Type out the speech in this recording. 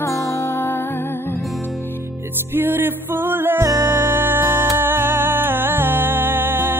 It's beautiful love.